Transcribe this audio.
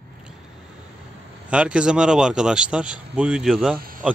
Herkese merhaba arkadaşlar. Bu videoda